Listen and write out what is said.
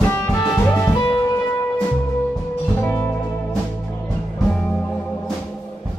(no speech)